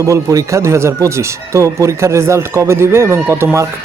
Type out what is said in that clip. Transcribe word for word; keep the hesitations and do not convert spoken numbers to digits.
পরীক্ষা দুই হাজার পঁচিশ। তো পরীক্ষার রেজাল্ট কবে দিবে এবং কত মার্ক?